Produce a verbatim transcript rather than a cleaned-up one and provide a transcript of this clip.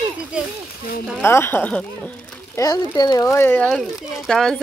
Ah, ella sí tiene hoyo, ya estaban.